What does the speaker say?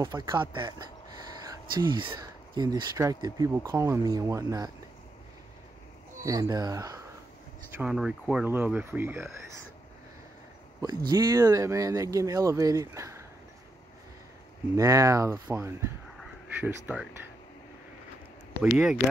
If I caught that. Jeez, getting distracted. People calling me and whatnot. And just trying to record a little bit for you guys. But yeah, that man, they're getting elevated. Now the fun should start. But yeah, guys.